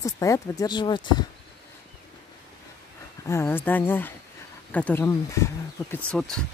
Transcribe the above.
Стоят, выдерживают здания, которым по 500.